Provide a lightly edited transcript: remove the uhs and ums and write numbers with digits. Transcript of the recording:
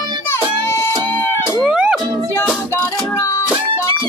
You're gonna rise up.